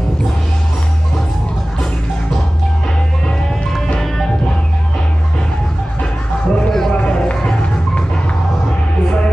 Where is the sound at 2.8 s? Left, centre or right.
Centre.